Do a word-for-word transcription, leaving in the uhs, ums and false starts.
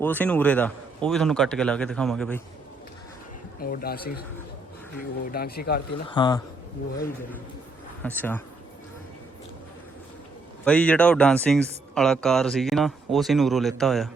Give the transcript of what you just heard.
ਉਹ ਸੀ ਨੂਰੇ ਦਾ, ਉਹ ਵੀ ਤੁਹਾਨੂੰ ਕੱਟ ਕੇ ਲਾ ਕੇ ਦਿਖਾਵਾਂਗੇ ਬਾਈ। वो डांसिंग वो डांसिंग कार थी ना। ਹਾਂ। वो है इधर ही। ਅੱਛਾ ਬਾਈ, ਜਿਹੜਾ ਉਹ ਡਾਂਸਿੰਗ ਵਾਲਾ ਕਾਰ ਸੀਗੀ ਨਾ, ਉਹ ਸੀ ਨੂਰੋ ਲੈਤਾ ਹੋਇਆ।